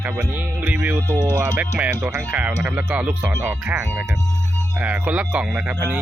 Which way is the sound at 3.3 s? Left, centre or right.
Right.